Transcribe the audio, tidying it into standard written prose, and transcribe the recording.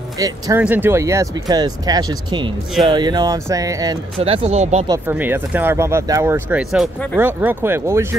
It turns into a yes because cash is king. So, you know what I'm saying? And so that's a little bump up for me. That's a $10 bump up. That works great. So real quick, what was your